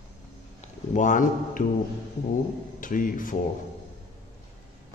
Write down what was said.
1, 2, 3, 4.